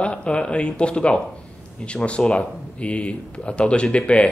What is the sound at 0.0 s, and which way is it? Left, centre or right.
Speech, left.